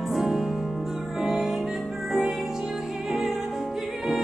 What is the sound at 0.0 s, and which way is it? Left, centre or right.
Music, centre.